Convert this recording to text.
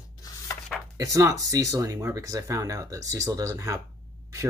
It's not Cecil anymore because I found out that Cecil doesn't have pure